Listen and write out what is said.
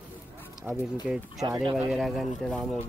अब इनके चारे वगैरह का इंतज़ाम हो।